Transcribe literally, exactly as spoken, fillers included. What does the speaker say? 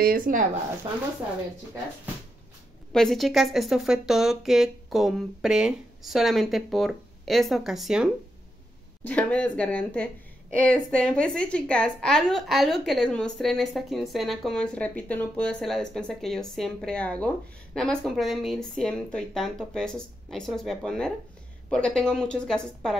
Deslavadas. Vamos a ver, chicas. Pues sí, chicas, esto fue todo que compré solamente por esta ocasión. Ya me desgarganté. Este, pues sí, chicas, algo, algo que les mostré en esta quincena, como les repito, no pude hacer la despensa que yo siempre hago. Nada más compré de mil ciento y tanto pesos, ahí se los voy a poner, porque tengo muchos gastos para